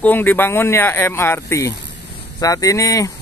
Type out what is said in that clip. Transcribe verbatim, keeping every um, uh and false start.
Dibangunnya M R T. Saat ini.